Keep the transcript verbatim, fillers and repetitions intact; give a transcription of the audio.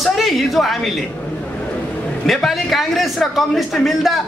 जसरी हिजो हामीले नेपाली काङ्ग्रेस र कम्युनिस्ट मिल्दा।